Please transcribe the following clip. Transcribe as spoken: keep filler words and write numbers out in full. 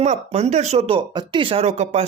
પંદરસો તો અતિ સારો કપાસ.